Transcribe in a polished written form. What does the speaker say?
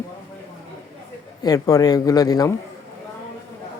এরপরে এগুলো দিলাম।